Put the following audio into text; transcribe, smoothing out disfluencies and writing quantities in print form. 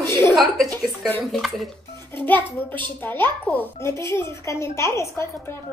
Карточки скормить. Ребят, вы посчитали акул? Напишите в комментарии, сколько.